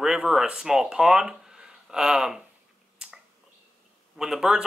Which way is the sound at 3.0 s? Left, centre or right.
Centre.